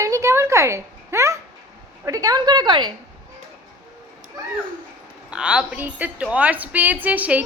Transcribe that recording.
এমনি কেমন করে? হ্যাঁ, ওটা কেমন করে করে? বাপরে, একটা টর্চ পেয়েছে সেই।